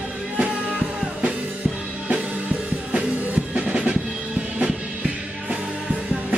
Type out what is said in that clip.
(no speech)